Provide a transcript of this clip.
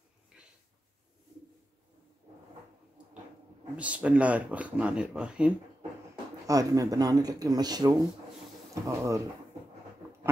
बिस्मिल्लाहिर्रहमानिर्रहीम। आज मैं बनाने लगी मशरूम और।